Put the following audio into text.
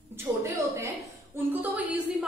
छोटे होते हैं उनको तो वो इजीली।